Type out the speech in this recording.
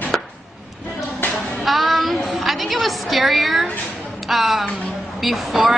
I think it was scarier before.